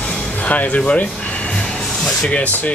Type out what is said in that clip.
Hi everybody, like you guys see,